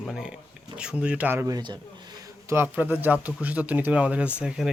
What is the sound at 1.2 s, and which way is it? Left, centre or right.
Speech, right.